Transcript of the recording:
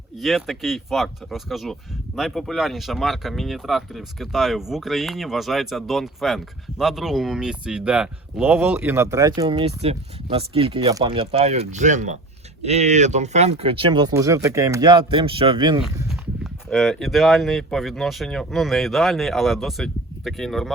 Є такий факт, розкажу. Найпопулярніша марка міні-тракторів з Китаю в Україні вважається Dongfeng. На другому місці йде Lovol і на третьому місці, наскільки я пам'ятаю, Jinma. І Dongfeng чим заслужив таке ім'я? Тим, що він ідеальний по відношенню, ну не ідеальний, але досить такий нормальний.